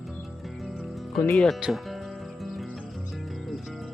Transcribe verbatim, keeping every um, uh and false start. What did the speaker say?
কোন দিকে যাচ্ছ?